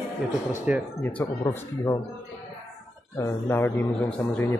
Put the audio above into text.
Je to prostě něco obrovského. Národní muzeum samozřejmě.